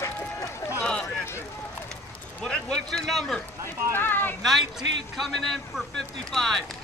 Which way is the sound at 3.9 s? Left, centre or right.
Left.